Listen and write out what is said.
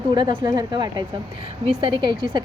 उडत असल्यासारखं वाटायचं. 20 तारीख यायची.